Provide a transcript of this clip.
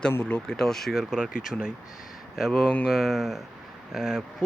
মূলক, এটা অস্বীকার করার কিছু নাই। এবং।